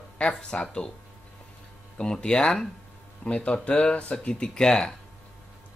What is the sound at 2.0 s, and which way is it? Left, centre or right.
Speech, centre.